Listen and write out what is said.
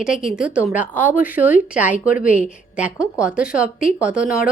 এটা কিন্তু তোমরা অবশ্যই ট্রাই করবে। দেখো কত সফটি, কত নরম।